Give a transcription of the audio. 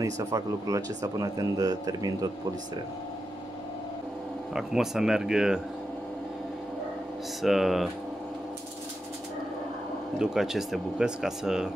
Să fac lucrul acesta până când termin tot polistirenul. Acum o să merg să duc aceste bucăți ca să